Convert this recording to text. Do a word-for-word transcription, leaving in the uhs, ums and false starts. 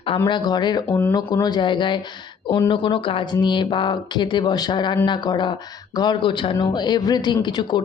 আমরা ঘরের অন্য কোনো জায়গায় অন্য কোনো কাজ নিয়ে বা খেতে বসা, রান্না করা, ঘর গোছানো, এভরিথিং কিছু।